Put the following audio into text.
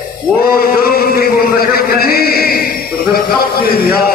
वो जुर्म की मुर्तकिब नहीं तो फिर अपनी।